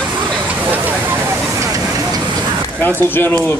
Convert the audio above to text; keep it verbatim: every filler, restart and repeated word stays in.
Consul General of